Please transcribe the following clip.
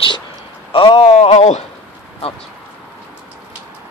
Oh! Ouch.